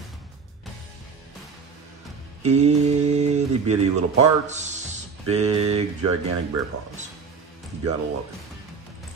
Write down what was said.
Itty bitty little parts, big gigantic bear paws. You gotta love it.